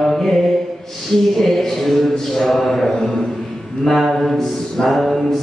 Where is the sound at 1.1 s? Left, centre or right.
Centre.